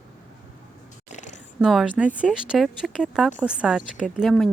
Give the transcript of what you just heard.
Ножниці, щипчики та кусачки для.